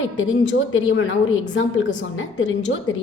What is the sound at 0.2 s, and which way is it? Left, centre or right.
Speech, left.